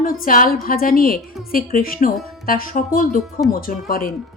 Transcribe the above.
চাল ভাজা নিয়ে শ্রীকৃষ্ণ তার সকল দুঃখ মোচন করেন।